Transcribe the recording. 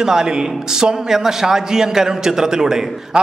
സ്വം എന്ന ഷാജി എൻ കരുൺ ചിത്രത്തിലൂടെ.